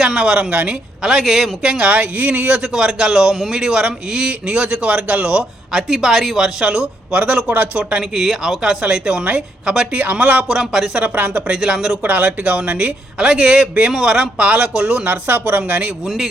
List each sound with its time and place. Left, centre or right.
0.0 s a man's voice: centre
2.6 s a man's voice: centre; by 10.4 s right
10.5 s a man's voice: centre
11.0 s speech: right
11.5 s a man's voice: centre
12.0 s speech: right
13.2 s a man's voice: centre
15.0 s speech: right